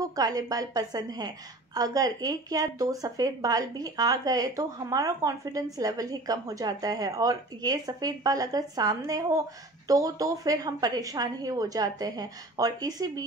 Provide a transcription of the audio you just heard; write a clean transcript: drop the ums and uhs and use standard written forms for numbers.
को काले बाल पसंद हैं। अगर एक या दो सफ़ेद बाल भी आ गए तो हमारा कॉन्फिडेंस लेवल ही कम हो जाता है और ये सफ़ेद बाल अगर सामने हो तो फिर हम परेशान ही हो जाते हैं। और इसी बीच।